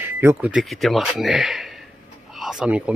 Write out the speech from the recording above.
よくできてますね。挟み込み。